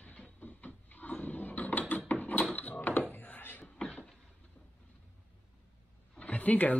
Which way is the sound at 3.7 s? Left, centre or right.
Centre.